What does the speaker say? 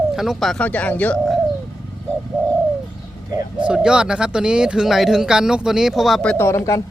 ถ้านกป่าเข้าจะอ่างเยอะ สุดยอดนะครับ ตัวนี้ถึงไหนถึงกันนกตัวนี้เพราะว่าไปต่อนำกัน